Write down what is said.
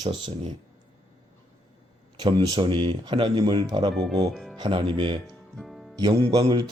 주셨으니 겸손히 하나님을 바라보고 하나님의 영광을.